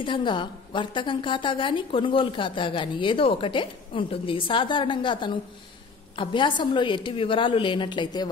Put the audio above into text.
విధంగా వర్తకం ఖాతా కానీ కొనుగోలు ఖాతా కానీ ఏదో ఒకటే ఉంటుంది. సాధారణంగా అతను అభ్యాసంలో ఎట్టి వివరాలు లేనట్లయితే.